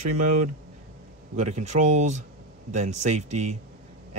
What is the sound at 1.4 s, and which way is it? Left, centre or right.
Speech, right.